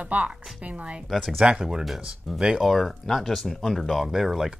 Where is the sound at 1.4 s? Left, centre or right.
Centre.